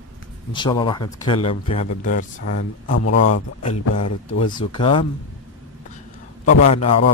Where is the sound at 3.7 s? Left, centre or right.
Left.